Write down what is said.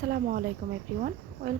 আসসালামু আলাইকুম everyone, welcome.